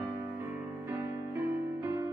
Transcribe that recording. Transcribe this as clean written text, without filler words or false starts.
(no speech)